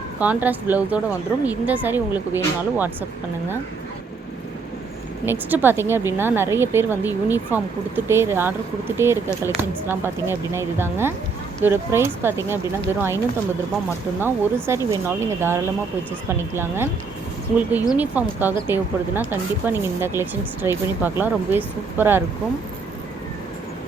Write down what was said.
Contrast ப்ளவுஸோடு வந்துடும். இந்த சாரீ உங்களுக்கு வேணும்னாலும் வாட்ஸ்அப் பண்ணுங்கள். நெக்ஸ்ட்டு பார்த்தீங்க அப்படின்னா நிறைய பேர் வந்து யூனிஃபார்ம் கொடுத்துட்டே ஆர்டர் கொடுத்துட்டே இருக்க கலெக்ஷன்ஸ்லாம் பார்த்தீங்க அப்படின்னா இதுதாங்க. இதோட ப்ரைஸ் பார்த்தீங்க அப்படின்னா வெறும் 550 ரூபாய் மட்டும்தான். ஒரு சாரீ வேணாலும் நீங்கள் தாராளமாக பர்ச்சேஸ் பண்ணிக்கலாங்க. உங்களுக்கு யூனிஃபார்முக்காக தேவைப்படுதுன்னா கண்டிப்பாக நீங்கள் இந்த கலெக்ஷன்ஸ் ட்ரை பண்ணி பார்க்கலாம். ரொம்பவே சூப்பராக இருக்கும்.